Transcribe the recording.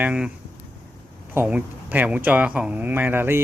ง แผงวงจรของไมลารี่